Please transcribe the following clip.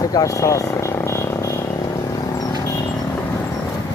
থেকে আঁশ ছাড়াচ্ছে।